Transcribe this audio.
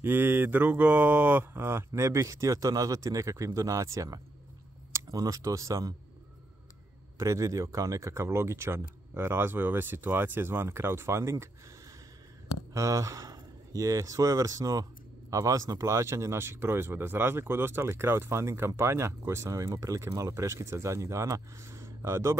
I drugo, ne bih htio to nazvati nekakvim donacijama. Ono što sam predvidio kao nekakav logičan razvoj ove situacije zvan crowdfunding je svojevrsno avansno plaćanje naših proizvoda. Za razliku od ostalih crowdfunding kampanja koje sam imao prilike malo preškicati zadnjih dana, dobar